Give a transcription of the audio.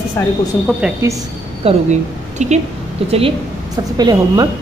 सारे क्वेश्चन को प्रैक्टिस करोगे, ठीक है। तो चलिए सबसे पहले होमवर्क।